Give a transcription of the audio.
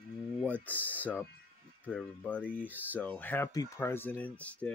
What's up, everybody? So, happy President's Day.